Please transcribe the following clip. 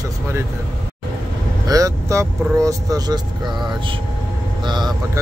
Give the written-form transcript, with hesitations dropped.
Смотрите. Это просто жесткач. Да, пока.